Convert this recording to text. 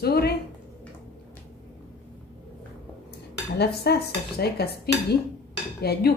Nzuri. Alafu sasa tutaweka spidi ya juu.